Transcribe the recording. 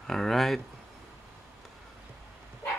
Alright.